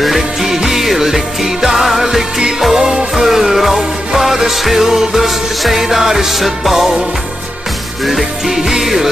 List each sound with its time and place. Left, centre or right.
0.0 s music: centre
8.0 s music: centre